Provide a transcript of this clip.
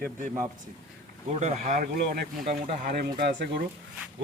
Tape দিয়ে মাপছি। গরুটার হাড়গুলো অনেক মোটা মোটা, হাড়ে মোটা আছে গরু।